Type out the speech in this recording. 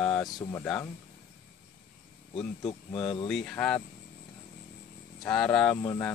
Sumedang untuk melihat cara